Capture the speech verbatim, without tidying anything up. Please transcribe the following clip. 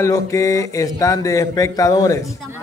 Los que están de espectadores.